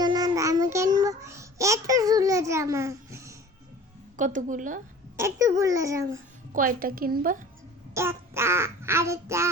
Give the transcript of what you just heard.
আমি কিনবো এতগুলো জামা। কতগুলো? এতগুলো জামা। কয়টা কিনবা? একটা, আরেকটা।